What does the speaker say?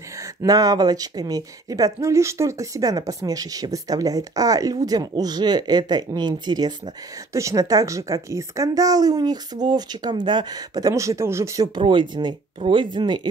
наволочками. Ребят, ну лишь только себя на посмешище выставляет, а людям уже это неинтересно. Точно так же, как и скандалы у них с Вовчиком, да, потому что это уже все пройденный.